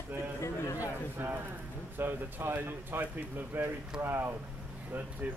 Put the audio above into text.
There, down south. So the Thai people are very proud that it.